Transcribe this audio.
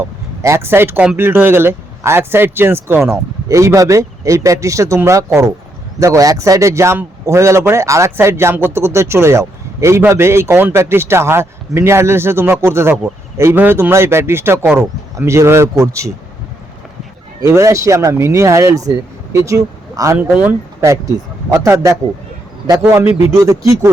এক side complete হয়ে গেলে আর এক সাইড চেঞ্জ করে নাও। এইভাবে এই প্র্যাকটিসটা তোমরা করো। দেখো, এক সাইডে জাম্প হয়ে গেলে পরে আর এক সাইড জাম্প করতে করতে চলে যাও। এইভাবে এই কমন প্র্যাকটিসটা মিনি হার্ডেলসে তোমরা করতে থাকো। এইভাবে তোমরা এই প্র্যাকটিসটা করো, আমি যেভাবে করছি। এবারে আসছি আমরা মিনি হার্ডেলসের কিছু আনকমন প্র্যাকটিস। অর্থাৎ দেখো দেখো আমি ভিডিওতে কি করি।